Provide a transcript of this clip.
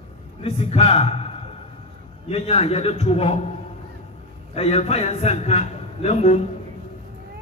Ne sika a yɛnya a yɛde to hɔ, ɛyɛ mfa yɛn nsa nka, na mmom.